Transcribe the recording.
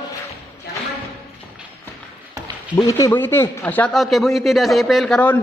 Buiti, Buiti. Shout out kay Buiti da sa EPL karon.